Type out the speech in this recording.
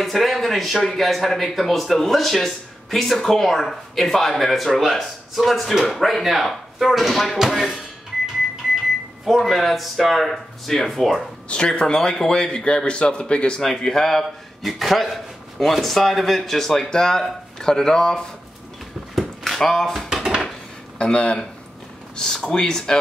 Today I'm going to show you guys how to make the most delicious piece of corn in 5 minutes or less. So let's do it right now. Throw it in the microwave. 4 minutes, start, see you in 4. Straight from the microwave, you grab yourself the biggest knife you have. You cut one side of it just like that. Cut it off, off, and then squeeze out.